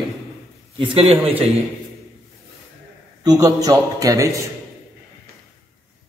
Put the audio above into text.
इसके लिए हमें चाहिए 2 cup chopped cabbage,